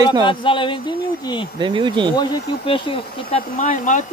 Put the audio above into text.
Não. Os alevins bem miudinho. Bem miudinho. Hoje aqui o peixe que tá mais.